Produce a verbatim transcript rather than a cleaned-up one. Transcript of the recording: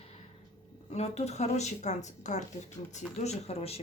Ну, тут хороші кан- карти в кінці, дуже хороші.